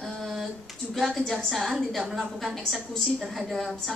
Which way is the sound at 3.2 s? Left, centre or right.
Centre.